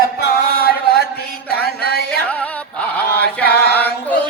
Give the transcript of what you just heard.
Parvati Tanaya పాశాంకుశ.